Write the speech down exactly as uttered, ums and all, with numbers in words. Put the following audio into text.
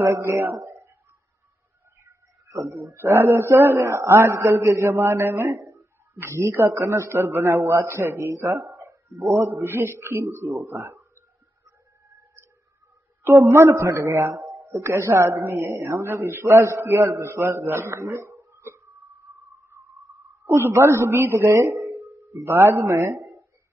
लग गया, परंतु चला गया चला गया। आजकल के जमाने में घी का कनस्तर बना हुआ अच्छा घी का बहुत विशेष कीमती होता है। तो मन फट गया, तो कैसा आदमी है, हमने विश्वास किया और विश्वासघात किया। कुछ वर्ष बीत गए, बाद में।